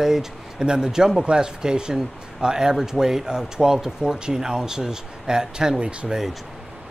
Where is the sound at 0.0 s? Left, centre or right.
Centre.